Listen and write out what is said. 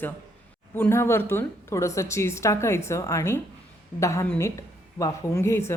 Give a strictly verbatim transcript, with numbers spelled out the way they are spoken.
पुन्हा वरतून थोडंसं चीज टाकायचं आणि दहा मिनिट वाफवून घ्यायचं.